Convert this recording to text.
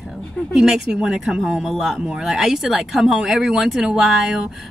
He makes me want to come home a lot more. Like I used to like come home every once in a while,